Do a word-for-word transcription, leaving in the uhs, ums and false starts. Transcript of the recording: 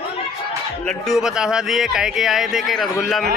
लड्डू बतासा दिए, कह के आए थे कि रसगुल्ला मिले।